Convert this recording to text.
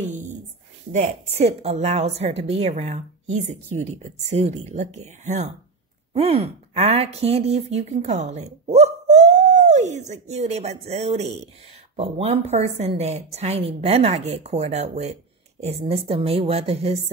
That Tip allows her to be around. He's a cutie patootie. Look at him. Eye candy if you can call it. Woohoo! He's a cutie patootie. But one person that Tiny better not get caught up with is Mr. Mayweather himself.